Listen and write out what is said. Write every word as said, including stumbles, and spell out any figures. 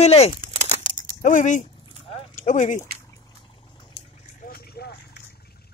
Le. Abi bi. Abi bi.